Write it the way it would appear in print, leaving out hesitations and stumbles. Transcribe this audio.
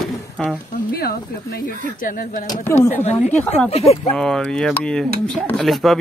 हाँ। हम भी आप अपना यूट्यूब चैनल बना। और ये अभी अलिशबा।